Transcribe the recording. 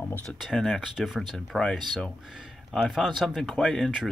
Almost a 10x difference in price. So I found something quite interesting.